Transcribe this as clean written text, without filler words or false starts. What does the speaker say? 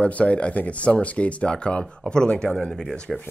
Website, I think it's summerskates.com. I'll put a link down there in the video description.